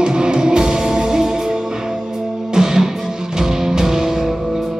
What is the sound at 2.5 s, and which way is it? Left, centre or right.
Music, right.